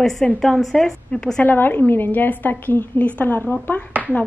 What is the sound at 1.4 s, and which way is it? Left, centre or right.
A woman's voice, left.